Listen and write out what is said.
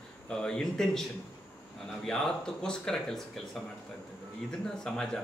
Intention, ನಾವು ಯಾತಕ್ಕೋಸ್ಕರ ಕೆಲಸ ಮಾಡ್ತಾ ಇದ್ದೇವೆ, ಇದನ್ನು ಸಮಾಜ.